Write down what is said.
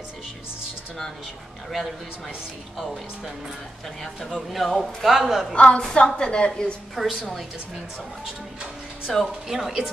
Issues. It's just a non-issue for me. I'd rather lose my seat always than have to vote no. God love you. On something that is personally just means so much to me. So, you know, it's